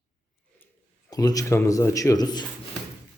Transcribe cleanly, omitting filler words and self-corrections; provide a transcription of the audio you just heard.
Kuluçkamızı açıyoruz.